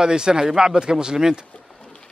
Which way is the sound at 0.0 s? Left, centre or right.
Right.